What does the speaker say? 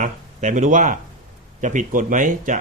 แต่ไม่รู้ว่า จะผิดกฎไหมจะ